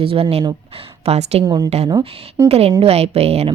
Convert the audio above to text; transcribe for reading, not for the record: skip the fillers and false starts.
Usual నేను fasting ఉంటాను. ఇంకా రెండు అయిపోయాయి.